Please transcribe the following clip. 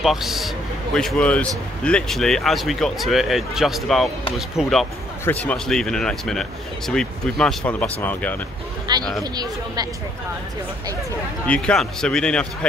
Bus, which was literally, as we got to it, it just about was pulled up, pretty much leaving the next minute. So we've managed to find the bus somehow and get on it. And you can use your Metro card, your ATM card. You can, so we didn't have to pay.